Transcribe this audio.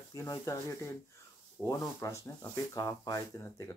තියෙනවා ඉතාලියට එන්න. ඕනම ප්‍රශ්නයක් අපේ කාෆ් ආයතනයත් එක්ක.